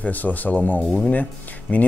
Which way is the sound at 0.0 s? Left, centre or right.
Left.